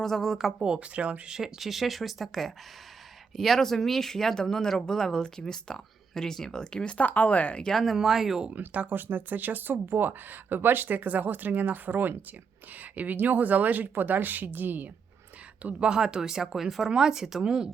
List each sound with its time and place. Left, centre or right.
0.0 s speech: centre
0.6 s speech: centre
1.4 s speech: centre; by 7.7 s left
7.7 s speech: centre
8.5 s speech: right
15.9 s speech: centre